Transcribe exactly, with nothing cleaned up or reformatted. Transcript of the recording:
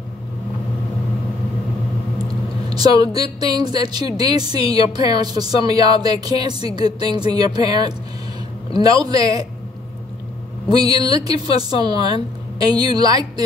So the good things that you did see in your parents, for some of y'all that can't see good things in your parents, know that when you're looking for someone and you like them,